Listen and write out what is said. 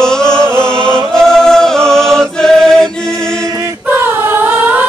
Pazeni.